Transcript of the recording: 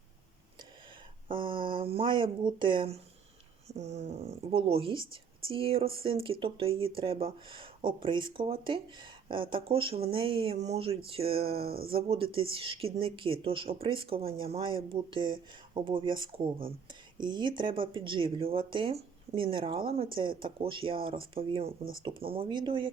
Має бути вологість цієї рослинки, тобто її треба оприскувати. Також в неї можуть заводитись шкідники, тож оприскування має бути обов'язковим. Її треба підживлювати мінералами, це також я розповім в наступному відео.